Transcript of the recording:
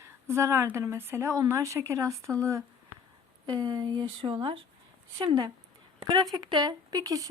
Zarardır mesela. Onlar şeker hastalığı yaşıyorlar. Şimdi grafikte bir kişi